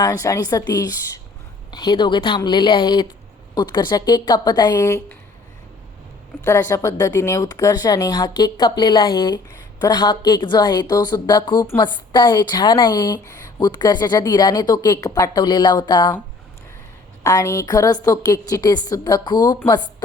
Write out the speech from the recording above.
अंश आणि सतीश हे दोघे थांबलेले आहेत. उत्कर्षा केक कापत आहे. तर अशा पद्धतीने उत्कर्षाने हा केक कापलेला आहे. तर हा केक जो आहे तो सुद्धा खूप मस्त आहे, छान आहे. उत्कर्षाच्या धीराने तो केक पाठवलेला होता आणि खरंच तो केकची टेस्टसुद्धा खूप मस्त.